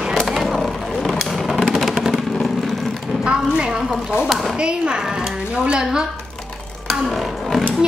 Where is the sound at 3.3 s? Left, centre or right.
Centre.